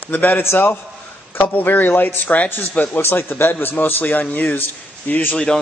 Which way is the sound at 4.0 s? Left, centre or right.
Left.